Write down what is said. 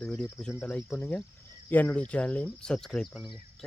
இந்த வீடியோ பிடிச்சிருந்தா லைக் பண்ணுங்கள், என்னுடைய சேனலையும் சப்ஸ்கிரைப் பண்ணுங்கள்.